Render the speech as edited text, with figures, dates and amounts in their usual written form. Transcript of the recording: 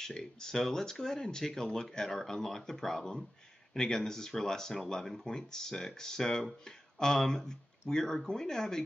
Shape. So let's go ahead and take a look at our unlock the problem. And again, this is for lesson 11.6. So we are going to have a